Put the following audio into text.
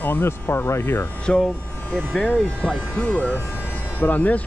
On this part right here. So it varies by cooler, but on this